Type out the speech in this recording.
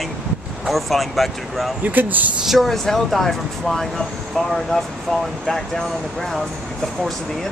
Or falling back to the ground. You can sure as hell die from flying up far enough and falling back down on the ground with the force of the